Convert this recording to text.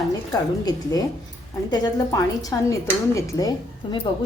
छाननीत काढून घेतले आणि त्याच्यातलं पाणी छान नितळून घेतले. तुम्ही बघू.